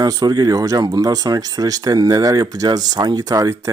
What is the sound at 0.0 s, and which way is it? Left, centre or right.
Speech, right.